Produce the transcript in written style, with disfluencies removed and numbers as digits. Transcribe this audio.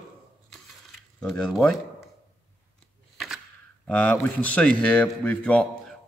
Go the other way. We can see here we've got